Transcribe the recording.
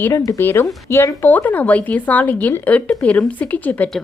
2 பேரும், யாழ் போதனா வைத்தியசாலையில் 8 பேரும் சிகிச்சை பெற்று